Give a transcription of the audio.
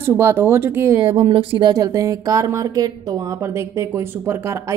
सुबह तो हो चुकी है, अब हम लोग सीधा चलते हैं कार मार्केट। तो वहाँ पर देखते हैं कोई सुपर कार आई।